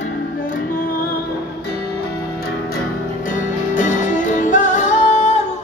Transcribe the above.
Musim baru.